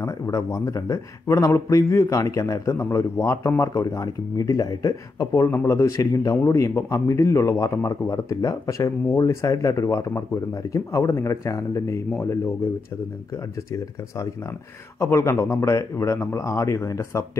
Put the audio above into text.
ഇവിടെ വന്നിട്ടുണ്ട്. ഇവിടെ നമ്മൾ പ്രിവ്യൂ കാണിക്കാൻ നേരത്ത് നമ്മളൊരു വാട്ടർമാർക്ക് അവർ കാണിക്കും മിഡിലായിട്ട്. അപ്പോൾ നമ്മളത് ശരിക്കും ഡൗൺലോഡ് ചെയ്യുമ്പം ആ മിഡിലുള്ള വാട്ടർമാർക്ക് വരത്തില്ല, പക്ഷേ മുകളിൽ സൈഡിലായിട്ടൊരു വാട്ടർമാർക്ക് വരുന്നതായിരിക്കും. അവിടെ നിങ്ങളുടെ ചാനലിന്റെ നെയിമോ അല്ലെ ലോഗോ വെച്ച് അത് നിങ്ങൾക്ക് അഡ്ജസ്റ്റ് ചെയ്തെടുക്കാൻ സാധിക്കുന്നതാണ്. അപ്പോൾ കണ്ടോ, നമ്മുടെ ഇവിടെ നമ്മൾ ആഡ് ചെയ്തതിന്റെ സബ്.